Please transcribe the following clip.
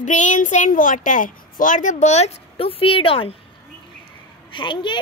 Grains and water for the birds to feed on. Hang.